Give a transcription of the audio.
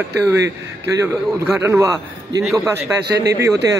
रखते हुए कि जो उद्घाटन हुआ, जिनको पास पैसे नहीं भी होते हैं।